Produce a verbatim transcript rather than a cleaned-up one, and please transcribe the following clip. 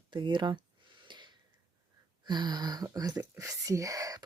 Квартира. Всі.